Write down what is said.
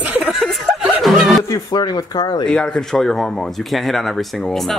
With you flirting with Carly. You got to control your hormones. You can't hit on every single woman. It's not